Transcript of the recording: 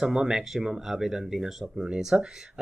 सम्म म्याक्सिमम आवेदन दिन सक्नुहुनेछ।